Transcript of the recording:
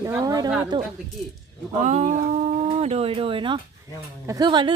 โดยโดยตุ อ๋อ โดยโดยเนาะ ก็คือว่า